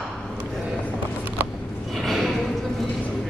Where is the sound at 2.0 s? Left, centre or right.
Centre.